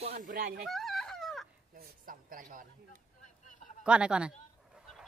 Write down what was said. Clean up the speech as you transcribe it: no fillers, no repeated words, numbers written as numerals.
Con này, con này.